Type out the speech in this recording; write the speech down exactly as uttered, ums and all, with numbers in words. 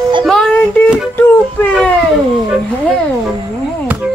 Ninety two पे।